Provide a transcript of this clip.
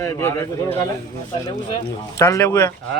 ચાલ લેવું હે.